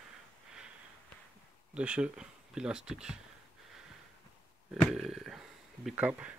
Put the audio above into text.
Dışı plastik bir kap.